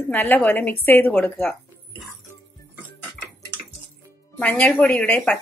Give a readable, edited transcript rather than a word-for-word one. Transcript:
നല്ലപോലെ മിക്സ് ചെയ്ത് കൊടുക്കുക. മഞ്ഞൾപ്പൊടിയുടെ